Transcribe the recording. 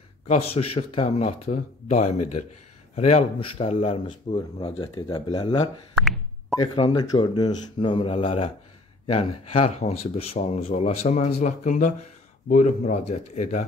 Qaz, su, işıq təminatı daimidir. Real müştərilərimiz buyurub müraciət edə bilərlər. Ekranda gördüyünüz nömrələrə, yəni hər hansı bir sualınız olarsa mənzil haqqında buyurub müraciət edə.